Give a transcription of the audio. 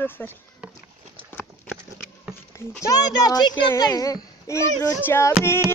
I vruća mi.